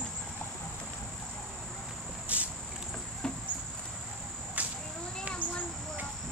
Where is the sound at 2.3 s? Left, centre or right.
Right.